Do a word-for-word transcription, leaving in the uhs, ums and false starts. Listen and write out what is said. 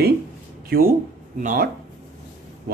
Q naught.